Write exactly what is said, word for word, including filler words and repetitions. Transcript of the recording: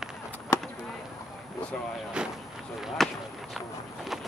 And so I, uh, so last year I made.